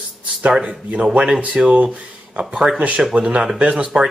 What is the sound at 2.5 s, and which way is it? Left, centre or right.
Speech, centre.